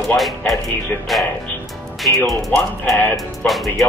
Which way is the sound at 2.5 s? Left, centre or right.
Left.